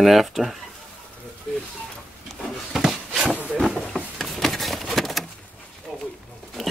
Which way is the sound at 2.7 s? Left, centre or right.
Centre.